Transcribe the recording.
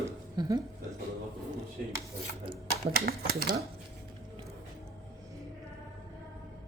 Hı hı. Ben sana bakmadım ama şey gibi sanki hani. Bakayım şuradan.